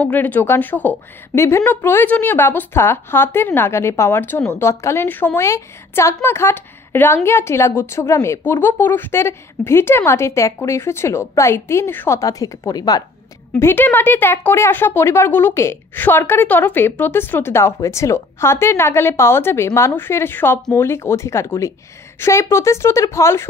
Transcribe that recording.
সামগ্রীর যোগান সহ বিভিন্ন প্রয়োজনীয় ব্যবস্থা হাতের নাগালে পাওয়ার জন্য তৎকালীন সময়ে চাকমাঘাট রাঙ্গিয়াটিলা গুচ্ছগ্রামে পূর্বপুরুষদের ভিটে মাটি ত্যাগ করে এসেছিল প্রায় ৩ শতাধিক পরিবার। ভিটে মাটি ত্যাগ করে আসা পরিবারগুলোকে সরকারি তরফে প্রতিশ্রুতি দেওয়া হয়েছিল হাতের নাগালে পাওয়া যাবে মানুষের সব মৌলিক অধিকারগুলি। সেই প্রতিশ্রুতির ফল।